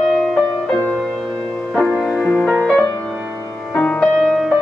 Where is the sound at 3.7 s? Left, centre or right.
Left.